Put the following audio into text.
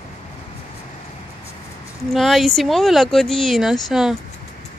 No, gli si muove la codina, cioè.